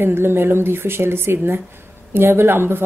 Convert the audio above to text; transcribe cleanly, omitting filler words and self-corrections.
Pendle mellom de forskjellige sidene. Jeg vil anbefale.